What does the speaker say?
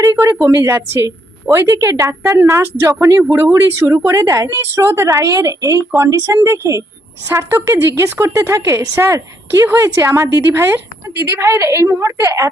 করে কমে যাচ্ছে। ওইদিকে ডাক্তার নার্স যখনই হুড়োহুড়ি শুরু করে দেয়, স্রোত রায়ের এই কন্ডিশন দেখে সার্থককে জিজ্ঞেস করতে থাকে, স্যার কি হয়েছে আমার দিদিভাইয়ের? দিদিভাইয়ের এই মুহূর্তে